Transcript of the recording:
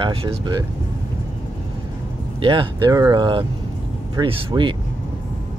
Crashes, but yeah, they were pretty sweet.